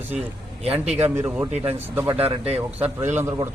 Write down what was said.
యాంటీగా మీరు ఓటేయడానికి సిద్ధపడ్డారంటే ఒకసారి ప్రజలందరూ కూడా.